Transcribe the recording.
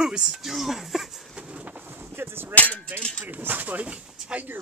Dude. Get this random vampire spike. Tiger.